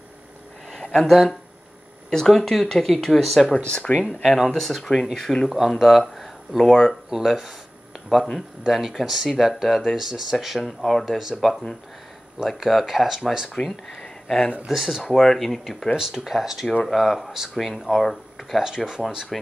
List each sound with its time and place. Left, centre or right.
1.0 s speech: centre
3.7 s speech: left
4.6 s speech: centre
11.1 s speech: centre
12.6 s speech: centre
13.7 s speech: centre
14.7 s speech: centre
15.0 s speech: centre
16.0 s speech: centre